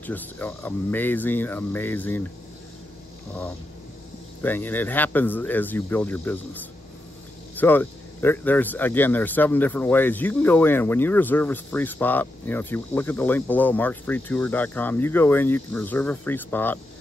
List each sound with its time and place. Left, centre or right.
0.0 s speech: centre
4.4 s speech: centre